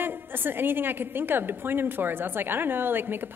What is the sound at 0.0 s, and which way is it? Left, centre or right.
A woman's voice, right.